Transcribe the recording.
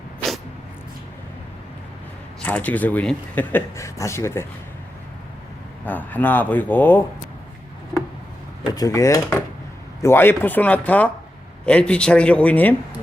잘 찍으세요, 고객님. 다시 찍을 때. 아, 하나 보이고, 이쪽에 YF 소나타 LP 차량이죠, 고객님.